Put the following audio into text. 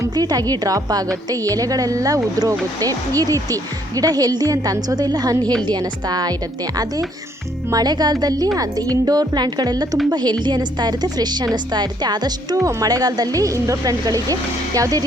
ಕಂಪ್ಲೀಟಾಗಿ ಡ್ರಾಪ್ ಆಗುತ್ತೆ, ಎಲೆಗಳೆಲ್ಲ ಉದುರೋಗುತ್ತೆ. ಈ ರೀತಿ ಗಿಡ ಹೆಲ್ದಿ ಅಂತ ಅನಿಸೋದೇ ಇಲ್ಲ, ಅನ್ಹೆಲ್ದಿ ಅನ್ನಿಸ್ತಾ ಇರುತ್ತೆ. ಅದೇ ಮಳೆಗಾಲದಲ್ಲಿ ಅದು ಇಂಡೋರ್ ಪ್ಲ್ಯಾಂಟ್ಗಳೆಲ್ಲ ತುಂಬ ಹೆಲ್ದಿ ಅನ್ನಿಸ್ತಾ ಇರುತ್ತೆ, ಫ್ರೆಶ್ ಅನ್ನಿಸ್ತಾ ಇರುತ್ತೆ. ಆದಷ್ಟು ಮಳೆಗಾಲದಲ್ಲಿ ಇಂಡೋರ್ ಪ್ಲ್ಯಾಂಟ್ಗಳಿಗೆ ಯಾವುದೇ.